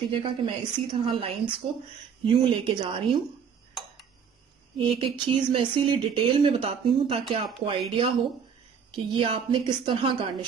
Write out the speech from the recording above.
कीजिएगा कि मैं इसी तरह लाइंस को यूं लेके जा रही हूँ। एक एक चीज मैं इसीलिए डिटेल में बताती हूँ ताकि आपको आइडिया हो कि ये आपने किस तरह गार्निश।